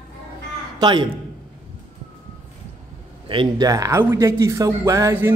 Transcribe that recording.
طيب، عند عودة فواز.